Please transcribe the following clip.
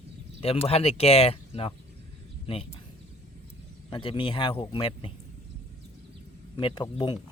แต่มันบ่ทันได้แก่เนาะ นี่ มันจะมีห้าหกเม็ดนี่ เม็ดผักบุ้ง